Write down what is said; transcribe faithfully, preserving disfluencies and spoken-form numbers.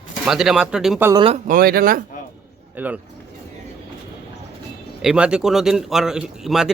মাদিটা মাত্র ডিম পারলো না মামা, এটা না এলন। এই মাদি কোনোদিন মাদি।